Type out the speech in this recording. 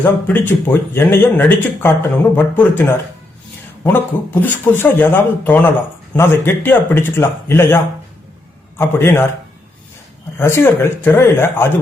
தான் பிடிச்சு போய் என்னையே நடிச்சு காட்டணும்னு வற்புறுத்தினார். உனக்கு புதுசு புதுசா ஏதாவது தோணலாம், நான் அதை கெட்டியா பிடிச்சுக்கலாம் இல்லையா அப்படின்னார். ரசிகர்கள் திரையில அது.